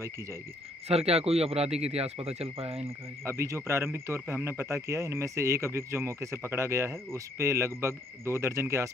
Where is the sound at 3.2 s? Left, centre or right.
Right.